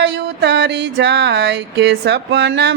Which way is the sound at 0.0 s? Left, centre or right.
Right.